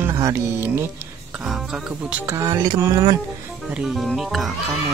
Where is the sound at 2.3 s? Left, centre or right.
Right.